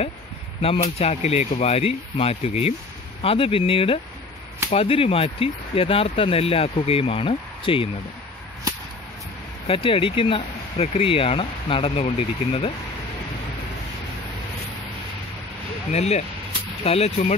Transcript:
നമ്മൾ ചാക്കിലേക്ക് വാരി മാറ്റുകയും അത് പിന്നീട് പതിര് മാറ്റി യഥാർത്ഥ നെല്ലാക്കുകയുമാണ് ചെയ്യുന്നത്. കറ്റയടിക്കുന്ന പ്രക്രിയയാണ് നടന്നുകൊണ്ടിരിക്കുന്നത്. നെല്ല് തല ചുമട്.